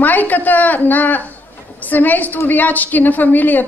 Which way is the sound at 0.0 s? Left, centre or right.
Left.